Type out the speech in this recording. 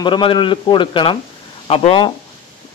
നമ്പറും അതിനുള്ളിൽ കൊടുക്കണം. അപ്പോൾ.